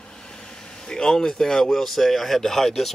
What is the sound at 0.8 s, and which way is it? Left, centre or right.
Speech, centre.